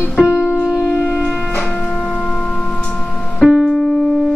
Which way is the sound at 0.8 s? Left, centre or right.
Centre.